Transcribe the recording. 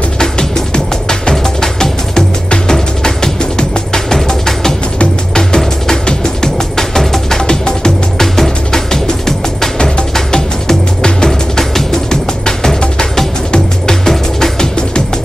(no speech)